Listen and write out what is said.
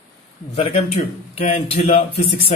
Welcome to Candela Physics.